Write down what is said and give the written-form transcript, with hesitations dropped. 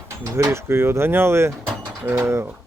З Грішкою отганяли.